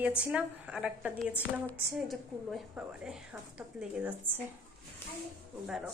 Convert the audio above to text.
দিয়েছিলাম, আর একটা দিয়েছিলাম হচ্ছে এই যে কুলোয়, বাবারে হাত টাত লেগে যাচ্ছে, দাঁড়াও।